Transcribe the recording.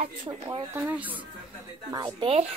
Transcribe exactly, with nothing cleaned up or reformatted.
To organize my bed.